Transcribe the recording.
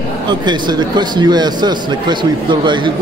Okay, so the question you asked us and the question we thought about is,